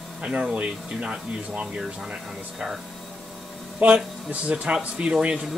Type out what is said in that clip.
I normally do not use long gears on this car. But this is a top speed oriented